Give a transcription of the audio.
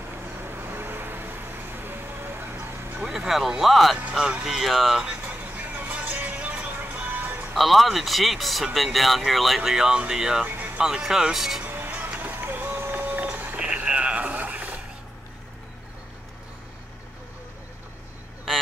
We have had a lot of the Jeeps have been down here lately on the coast.